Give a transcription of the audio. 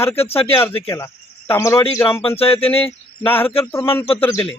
हरकतसाठी अर्ज केला. तामलवाडी ग्रामपंचायतीने ना हरकत प्रमाणपत्र दिले.